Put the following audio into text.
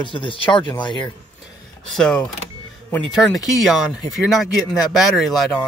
To this charging light here. So when you turn the key on, if you're not getting that battery light on,